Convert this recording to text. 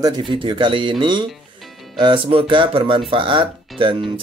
Di video kali ini semoga bermanfaat dan.